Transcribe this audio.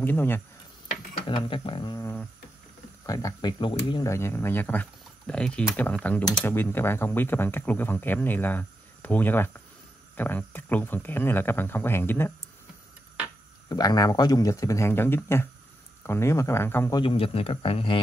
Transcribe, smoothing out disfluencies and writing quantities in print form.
Dính đâu nha. Cho nên các bạn phải đặc biệt lưu ý cái vấn đề này nha các bạn. Để khi các bạn tận dụng xe pin, các bạn không biết các bạn cắt luôn cái phần kẽm này là thua nha các bạn. Các bạn cắt luôn phần kẽm này là các bạn không có hàng dính á. Các bạn nào mà có dung dịch thì mình hàng vẫn dính nha. Còn nếu mà các bạn không có dung dịch thì các bạn hàng.